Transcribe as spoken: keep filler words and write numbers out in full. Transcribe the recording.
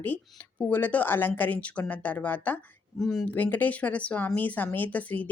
పువ్వులతో అలంకరించుకున్న తర్వాత వెంకటేశ్వర స్వామి సమేత శ్రీ.